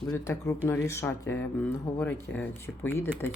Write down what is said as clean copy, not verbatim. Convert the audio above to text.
Будете крупно рішати, говорити, чи поїдете,